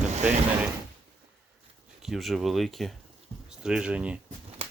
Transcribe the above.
Контейнери. Такі вже великі, стрижені.